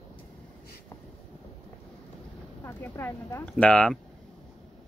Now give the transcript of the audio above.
Так, я правильно, да? Да.